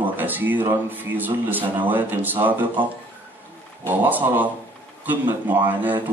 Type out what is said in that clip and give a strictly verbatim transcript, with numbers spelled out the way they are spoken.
وكثيرا في ظل سنوات سابقة، ووصل قمة معاناته.